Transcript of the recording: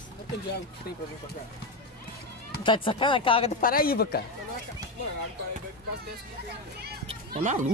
Quanto de água que tem pra vir pra cá? Tá de sacanagem com a água do Paraíba, cara. Mano, a água do Paraíba é que abastece tudo aí, velho. Tá maluco?